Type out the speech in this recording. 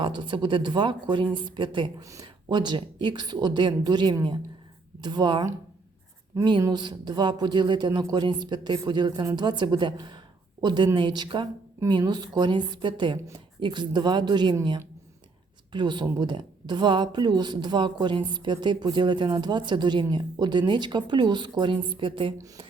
Це буде 2 корінь з 5. Отже, х1 дорівнює 2 мінус 2 поділити на корінь з 5 поділити на 2, це буде одиничка мінус корінь з 5. Х2 дорівнює, з плюсом буде 2 плюс 2 корінь з 5 поділити на 2, це дорівнює одиничка плюс корінь з 5.